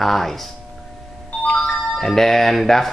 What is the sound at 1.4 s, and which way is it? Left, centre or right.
Music, left.